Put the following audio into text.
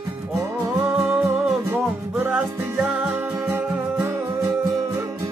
O gong beras twijak.